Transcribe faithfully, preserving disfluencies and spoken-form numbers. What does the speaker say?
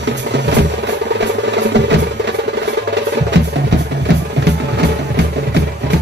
(no speech)